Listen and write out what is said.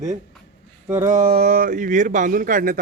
तर ही विहीर बांधून काढण्यात.